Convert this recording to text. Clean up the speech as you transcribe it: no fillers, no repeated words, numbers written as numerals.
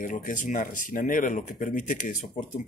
lo que es una resina negra, lo que permite que soporte un